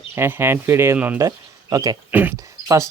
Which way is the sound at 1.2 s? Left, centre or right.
Right.